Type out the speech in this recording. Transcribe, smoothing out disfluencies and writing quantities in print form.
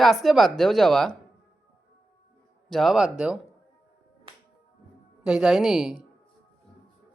আজকে বাদ দেও যাওয়া, যাওয়া বাদ দেও, যাইতায় নি?